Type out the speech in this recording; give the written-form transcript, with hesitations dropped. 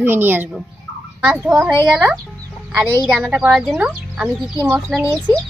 ধুয়ে নিয়ে আসবো। মাছ ধোয়া হয়ে গেল। আর এই রান্নাটা করার জন্য আমি কি কি মশলা নিয়েছি।